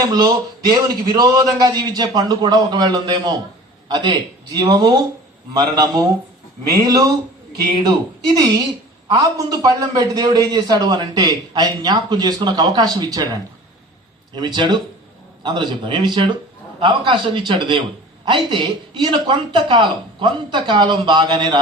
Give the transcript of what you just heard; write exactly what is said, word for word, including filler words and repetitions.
లో దేవునికి విరోధంగా జీవించే పండు కూడా ఒకవేళ ఉందేమో. అదే జీవము, మరణము, మేలు, కీడు. ఇది ఆ ముందు పళ్ళెం పెట్టి దేవుడు ఏం చేశాడు అని అంటే, ఆయన జ్ఞాపకం చేసుకున్న ఒక అవకాశం ఇచ్చాడంట. ఏమిచ్చాడు? అందరూ చెప్తాం, ఏమిచ్చాడు? అవకాశం ఇచ్చాడు దేవుడు. అయితే ఈయన కొంతకాలం కొంతకాలం బాగానే.